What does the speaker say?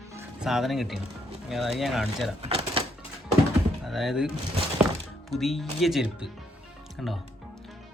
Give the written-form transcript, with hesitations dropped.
സാധനം കിട്ടിയാണ്, അത് ഞാൻ കാണിച്ചു തരാം. അതായത് പുതിയ ചെരുപ്പ് കണ്ടോ?